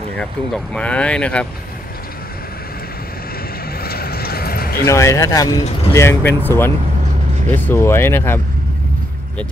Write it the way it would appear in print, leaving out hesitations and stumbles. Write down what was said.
นี่ครับทุ่งดอกไม้นะครับ อีกหน่อยถ้าทำเรียงเป็นสวน สวยๆนะครับ